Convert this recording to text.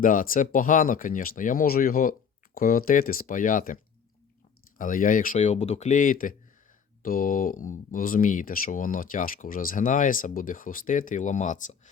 Да, це погано, звісно. Я можу його коротити, спаяти. Але я, якщо його буду клеїти, то розумієте, що воно тяжко вже згинається, буде хрустити і ламатися.